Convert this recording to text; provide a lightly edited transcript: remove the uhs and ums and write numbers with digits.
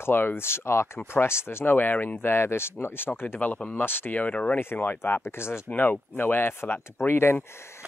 clothes are compressed. There's no air in there. It's not going to develop a musty odor or anything like that because there's no air for that to breed in.